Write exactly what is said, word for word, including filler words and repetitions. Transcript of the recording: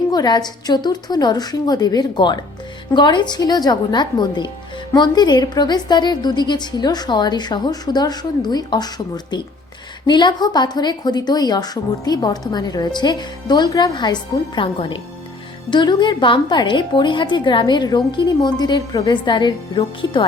রাজ চতুর্থ নরসিংহদেবের গড়। গড়ে ছিল জগন্নাথ মন্দির। মন্দিরের প্রবেশদ্বারের দুদিকে ছিল সওয়ারি সহ সুদর্শন দুই অশ্বমূর্তি। নীলাভ পাথরে খোদিত এই অশ্বমূর্তি বর্তমানে রয়েছে দোলগ্রাম হাই স্কুল প্রাঙ্গণে। ডুলুংয়ের বাম পাড়ে পরিহাটি গ্রামের রঙ্কিনী মন্দিরের প্রবেশদ্বারের রক্ষিত।